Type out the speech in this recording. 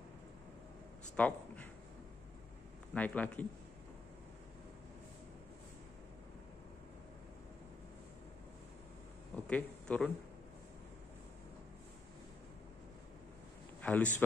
Stop. Naik lagi. Oke, turun. Halus.